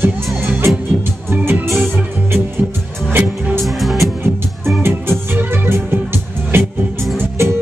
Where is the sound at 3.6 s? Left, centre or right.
Centre.